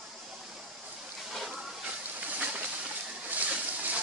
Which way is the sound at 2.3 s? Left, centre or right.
Right.